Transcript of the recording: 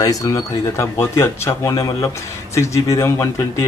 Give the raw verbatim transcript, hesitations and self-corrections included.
Price में ख़रीदा था। बहुत ही अच्छा फ़ोन है, मतलब six G B RAM one twenty.